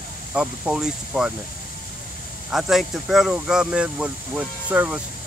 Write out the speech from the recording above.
of the police department. I think the federal government would serve us.